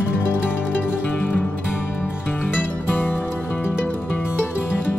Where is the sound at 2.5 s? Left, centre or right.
Left.